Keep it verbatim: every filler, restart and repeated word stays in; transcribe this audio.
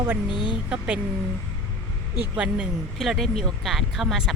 วันนี้ก็เป็น อีกวันหนึ่งที่เราได้มีโอกาสเข้ามาสัม